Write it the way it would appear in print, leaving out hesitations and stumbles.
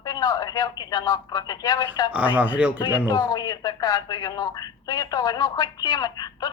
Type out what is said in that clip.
Сильно грілки для ног просять. Я весь час Ага, грілки для ног. Суєтової заказую, ну, суєтової, ну хоч чимось. То.